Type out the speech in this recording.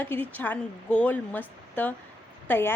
किती छान गोल मस्त तयार.